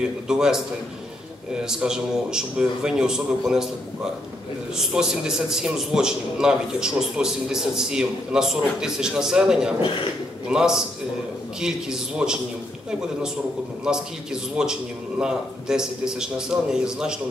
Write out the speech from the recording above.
Довести, скажімо, щоб винні особи понесли покарання. 177 злочинів, навіть якщо 177 на 40 тисяч населення, у нас кількість злочинів, хай буде на 41, у нас кількість злочинів на 10 тисяч населення є значно.